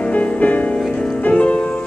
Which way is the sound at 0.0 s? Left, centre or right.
Left.